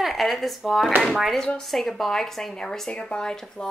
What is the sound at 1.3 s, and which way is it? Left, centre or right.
A woman's voice, centre.